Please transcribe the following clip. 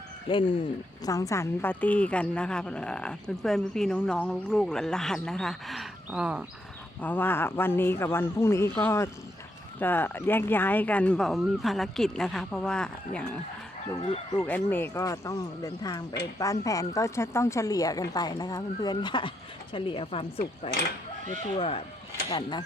เล่นสังสรรค์ปาร์ตี้กันนะคะเพื่อนๆพี่ๆน้องๆลูกๆหลานๆนะคะ ก็เพราะว่าวันนี้กับวันพรุ่งนี้ก็ จะแยกย้ายกันเพราะมีภารกิจนะคะ เพราะว่าอย่างลูกลูกแอนเมย์ก็ต้องเดินทางไปบ้านแผนก็จะต้องเฉลี่ยกันไปนะคะเพื่อนๆค่ะ เฉลี่ยความสุขไป ทั่วๆกันนะคะ